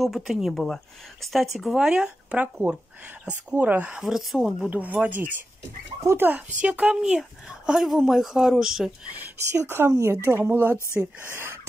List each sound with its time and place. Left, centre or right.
0.0 s speech: centre
4.0 s speech: centre
4.6 s speech: centre
5.9 s speech: right
6.6 s speech: centre
9.5 s speech: right